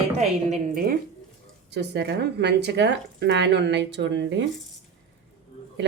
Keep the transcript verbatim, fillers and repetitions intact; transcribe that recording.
అయితే అయిందండి. చూసారా, మంచిగా నాని ఉన్నాయి చూడండి. ఇలా.